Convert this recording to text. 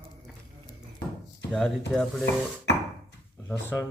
આ રીતે આપણે લસણ.